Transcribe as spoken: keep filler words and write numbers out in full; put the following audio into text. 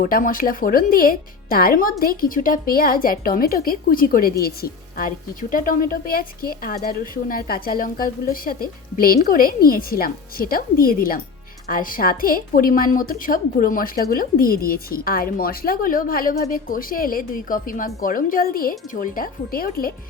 গোটা মশলা ফোড়ন দিয়ে তার মধ্যে কিছুটা পেঁয়াজ আর টমেটোকে কুচি করে দিয়েছি, আর কিছুটা টমেটো পেঁয়াজকে আদা রসুন আর কাঁচা লঙ্কাগুলোর সাথে ব্লেন্ড করে নিয়েছিলাম, সেটাও দিয়ে দিলাম। আর সাথে পরিমাণ মতন সব গুঁড়ো মশলাগুলো দিয়ে দিয়েছি। আর মশলাগুলো ভালোভাবে কষে এলে দুই কফি মাগ গরম জল দিয়ে ঝোলটা ফুটে উঠলে।